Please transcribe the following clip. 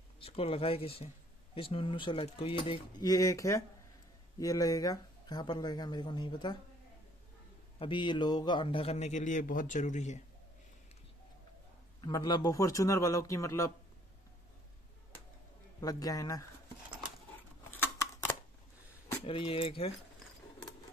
इसको लगाए कैसे इस नुन्नू से लाइट को? ये देख, ये एक है, ये लगेगा, कहाँ पर लगेगा मेरे को नहीं पता। अभी ये लोगों का अंधा करने के लिए बहुत ज़रूरी है, मतलब वो फॉर्चूनर वालों की मतलब लग गया है ना। और ये एक है।